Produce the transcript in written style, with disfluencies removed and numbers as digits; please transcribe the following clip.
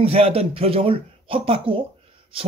행세하던 표정을 확 바꾸어.